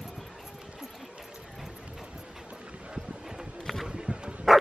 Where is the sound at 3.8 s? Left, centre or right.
Right.